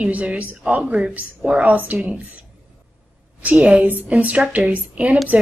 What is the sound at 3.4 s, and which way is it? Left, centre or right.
Speech, right.